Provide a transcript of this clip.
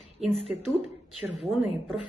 Інститут червоної професії.